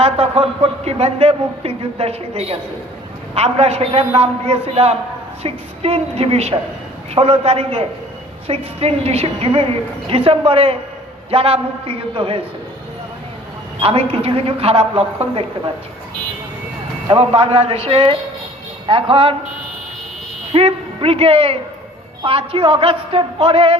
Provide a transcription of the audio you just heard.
তখন পট্টি বেঁধে মুক্তিযুদ্ধ সেজে গেছে। আমরা সেটার নাম দিয়েছিলাম 16 ডিভিশন। 16 তারিখে 16 ডিসেম্বরে যারা মুক্তিযুদ্ধ হয়েছে। আমি কিছু কিছু খারাপ লক্ষণ দেখতে পাচ্ছি এবং বাংলাদেশে এখন 5th brigade 5ই অগাস্টের পরে।